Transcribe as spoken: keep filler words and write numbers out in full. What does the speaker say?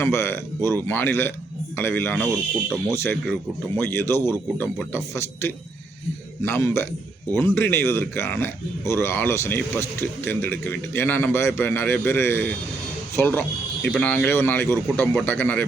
நம்ம ஒரு மாநில அளவிலான ஒரு கூட்டமோ செயற்குழு கூட்டமோ ஏதோ ஒரு கூட்டம் போட்டால் ஃபஸ்ட்டு நம்ம ஒன்றிணைவதற்கான ஒரு ஆலோசனையை ஃபஸ்ட்டு தேர்ந்தெடுக்க வேண்டும். ஏன்னா நம்ம இப்போ நிறைய பேர் சொல்கிறோம். இப்போ நாங்களே ஒரு நாளைக்கு ஒரு கூட்டம் போட்டாக்கா நிறைய.